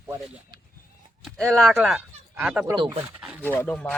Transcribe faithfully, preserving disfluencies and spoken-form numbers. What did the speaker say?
એ લાખલા, આ તો પેલો ગોડો.